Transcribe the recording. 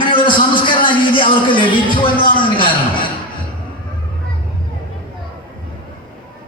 അങ്ങനെയുള്ളൊരു സംസ്കരണ രീതി അവർക്ക് ലഭിച്ചു എന്നതാണ് അതിന് കാരണം.